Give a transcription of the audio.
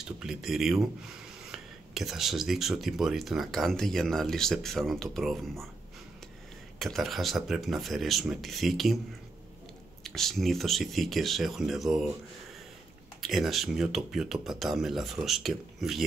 Του πλυντηρίου και θα σας δείξω τι μπορείτε να κάνετε για να λύσετε πιθανόν το πρόβλημα. Καταρχάς θα πρέπει να αφαιρέσουμε τη θήκη. Συνήθως οι θήκες έχουν εδώ ένα σημείο το οποίο το πατάμε ελαφρώς και βγαίνει.